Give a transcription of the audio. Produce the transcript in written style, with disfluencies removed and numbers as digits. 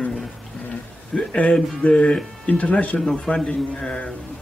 And the international funding.